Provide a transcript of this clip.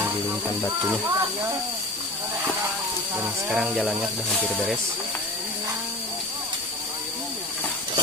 Menggulingkan batunya. Dan sekarang jalannya sudah hampir beres.